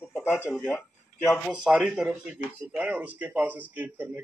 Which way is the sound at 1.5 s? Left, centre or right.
Centre.